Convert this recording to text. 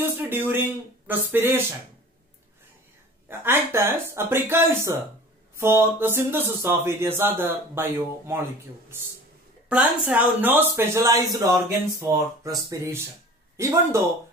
Used during respiration act as a precursor for the synthesis of various other biomolecules. Plants have no specialized organs for respiration, even though